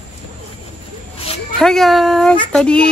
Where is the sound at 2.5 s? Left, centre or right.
Centre.